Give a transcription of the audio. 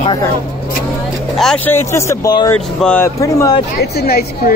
Actually, it's just a barge, but pretty much it's a nice cruise.